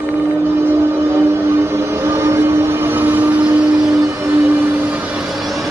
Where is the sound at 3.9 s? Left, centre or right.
Right; by 5.3 s centre.